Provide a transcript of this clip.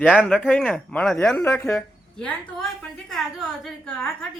ધ્યાન રખાય ને, માણસ ધ્યાન રાખે. ધ્યાન તો હોય પણ દીકરા જો જરીક હાથ અડી.